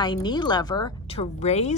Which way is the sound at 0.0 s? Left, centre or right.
Centre.